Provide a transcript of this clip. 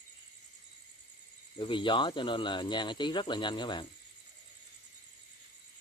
Bởi vì gió cho nên là nhang nó cháy rất là nhanh các bạn.